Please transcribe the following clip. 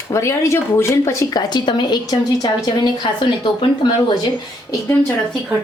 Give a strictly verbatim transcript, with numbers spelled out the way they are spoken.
વરિયાળી જો ભોજન પછી કાચી તમે એક ચમચી ચાવી ચાવીને ખાશો ને તો પણ તમારું વજન એકદમ ઝડપથી ઘટશે.